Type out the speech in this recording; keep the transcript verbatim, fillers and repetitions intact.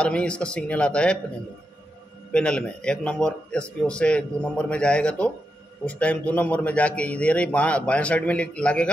में इसका सिग्नल आता है पैनल में पैनल में एक number S P O से दो नंबर में जाएगा तो उस टाइम दो नंबर में जाके इधर ही बाएं साइड में लगेगा।